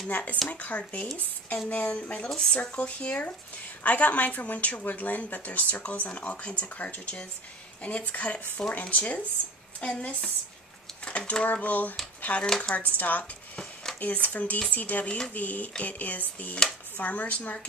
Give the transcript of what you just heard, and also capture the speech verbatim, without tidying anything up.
And that is my card base. And then my little circle here, I got mine from Winter Woodland, but there's circles on all kinds of cartridges, and it's cut at four inches. And this adorable pattern cardstock is from D C W V. It is the Farmer's Market.